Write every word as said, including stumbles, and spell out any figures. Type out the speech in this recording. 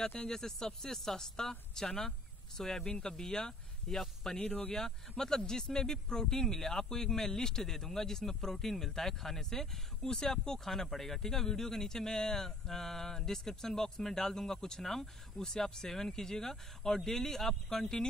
जाते हैं, जैसे सबसे सस्ता चना, सोयाबीन का बिया या पनीर हो गया, मतलब जिसमें भी प्रोटीन मिले। आपको एक मैं लिस्ट दे दूंगा जिसमें प्रोटीन मिलता है खाने से, उसे आपको खाना पड़ेगा, ठीक है। वीडियो के नीचे मैं डिस्क्रिप्शन बॉक्स में डाल दूंगा कुछ नाम, उसे आप सेवन कीजिएगा और डेली आप कंटिन्यू।